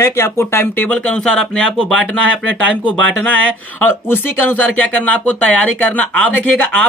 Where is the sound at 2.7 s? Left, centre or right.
Left.